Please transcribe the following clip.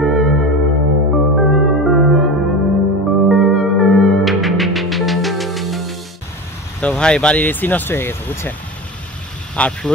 তো ভাই বাড়ির এসি নষ্ট হয়ে গেছে বুঝছেন, আর।